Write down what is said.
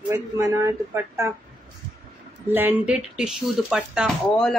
With Manar dupatta, blended tissue dupatta, all.